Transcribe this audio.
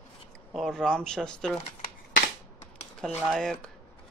और रामशस्त्र, खलनायक।